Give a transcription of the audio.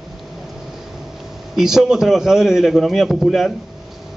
Y somos trabajadores de la economía popular.